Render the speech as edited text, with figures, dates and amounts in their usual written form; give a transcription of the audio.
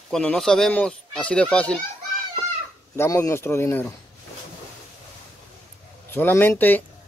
Cuando no sabemos, así de fácil, damos nuestro dinero. Solamente.